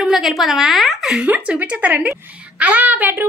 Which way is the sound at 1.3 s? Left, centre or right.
Centre.